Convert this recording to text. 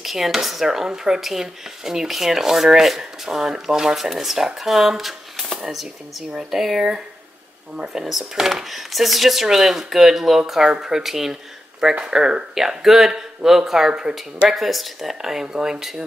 This is our own protein, and you can order it on bowmorefitness.com, as you can see right there. Bowmore Fitness approved. So this is just a really good low carb protein good low carb protein breakfast that I am going to